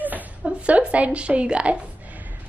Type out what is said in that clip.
I'm so excited to show you guys.